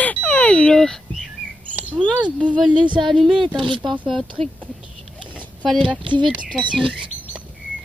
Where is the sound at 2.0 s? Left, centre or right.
Right.